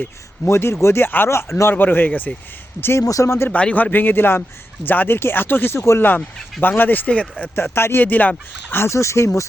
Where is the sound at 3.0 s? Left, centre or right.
Left.